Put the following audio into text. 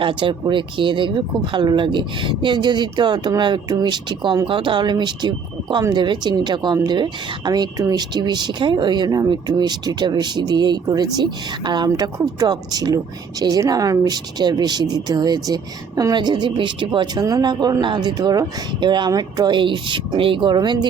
আচার করে খেয়ে দেখবে, খুব ভালো লাগে। যদি তো তোমরা একটু মিষ্টি কম খাও তাহলে মিষ্টি কম দেবে, চিনিটা কম দেবে। আমি একটু মিষ্টি বেশি খাই, ওই জন্য আমি একটু মিষ্টিটা বেশি দিয়েই করেছি। আর আমটা খুব টক ছিল, সেই জন্য আমার মিষ্টিটা বেশি দিতে হয়েছে। তোমরা যদি মিষ্টি পছন্দ না করো, না দিতে পারো। এবার আমের এই গরমের দিন।